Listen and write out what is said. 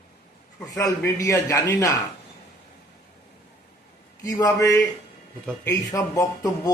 Social media জানি না কিভাবে এইসব বক্তব্য।